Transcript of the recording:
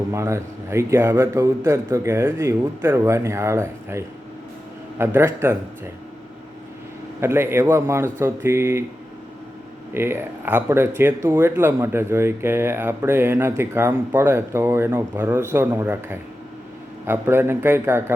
માણસ હઈ કે હવે તો ઉતર, તો કે હજી ઉતરવાની આળસ થાય. આ દ્રષ્ટાંત છે. એટલે એવા માણસોથી એ આપણે ચેતવું એટલા માટે જોઈએ કે આપણે એનાથી કામ પડે તો એનો ભરોસો ન રખાય. આપણે એને કંઈક આ.